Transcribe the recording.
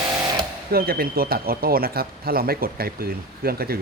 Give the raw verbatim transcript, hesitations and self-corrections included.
เครื่องจะเป็นตัวตัด auto นะครับ ถ้าเราไม่กดไกปืน เครื่องก็จะ